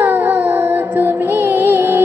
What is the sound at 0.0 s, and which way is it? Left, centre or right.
Music, right.